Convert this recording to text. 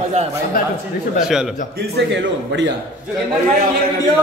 मजा है भाई, चलो दिल से खेलो, बढ़िया।